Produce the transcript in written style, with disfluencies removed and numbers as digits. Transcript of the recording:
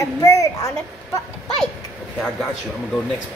A bird on a bike. Okay, I got you. I'm gonna go next.